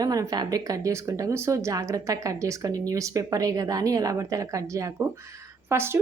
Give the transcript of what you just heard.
మనం fabric cut చేసుకుంటాము. So జాగ్రత్తగా కట్ చేసుకోండి. న్యూస్ పేపరే కదా అని ఎలా పడితే అలా కట్ చేయకు. ఫస్ట్.